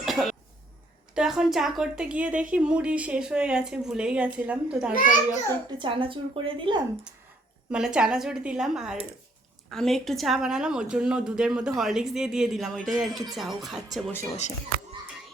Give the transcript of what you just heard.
তো এখন চা করতে গিয়ে দেখি মুড়ি শেষ হয়ে গেছে, ভুলেই গেছিলাম। তো তারপরে ওকে একটু চানাচুর করে দিলাম, মানে চানাচুর দিলাম, আর আমি একটু চা বানালাম, ওর জন্য দুধের মধ্যে হরলিক্স দিয়ে দিয়ে দিলাম, ওইটাই আর কি চা ও খাচ্ছে বসে বসে।